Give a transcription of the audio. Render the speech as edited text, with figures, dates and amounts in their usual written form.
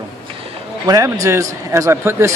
What happens is, as I put this